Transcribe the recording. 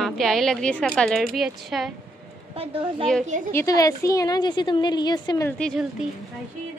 हाँ, प्यारी लग रही है, इसका कलर भी अच्छा है। ये तो वैसी ही है ना जैसी तुमने ली है, उससे मिलती जुलती।